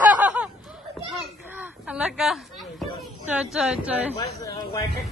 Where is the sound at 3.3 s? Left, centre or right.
Centre.